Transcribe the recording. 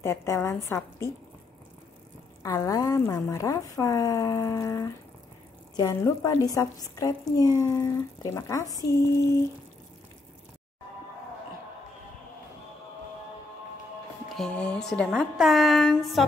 Tetelan sapi ala Mama Rafa. Jangan lupa di subscribe-nya. Terima kasih. Oke, sudah matang. Sop.